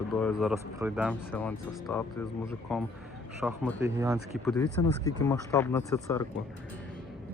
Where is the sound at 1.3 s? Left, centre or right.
Centre.